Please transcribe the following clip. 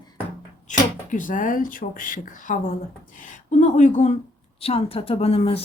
Çok güzel, çok şık, havalı. Buna uygun çanta tabanımız.